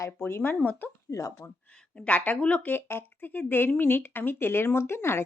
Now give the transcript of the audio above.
আর পরিমাণ মতো লবণ। ডাঁটাগুলোকে 1 থেকে 1.5 মিনিট আমি তেলের মধ্যে নাড়া।